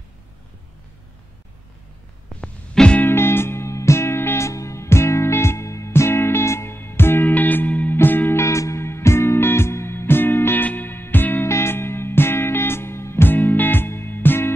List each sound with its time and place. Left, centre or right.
2.4 s music: centre
3.0 s music: left
4.5 s music: left
8.4 s music: left
11.4 s music: left